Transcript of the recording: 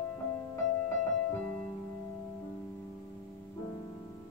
(no speech)